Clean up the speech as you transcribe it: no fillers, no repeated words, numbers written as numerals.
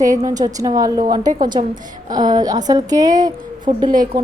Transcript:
Stage నుంచి వచ్చిన వాళ్ళు అంటే కొంచెం అసలుకే ఫుడ్ లేకుండా.